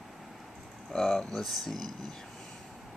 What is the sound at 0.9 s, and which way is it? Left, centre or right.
Speech, centre.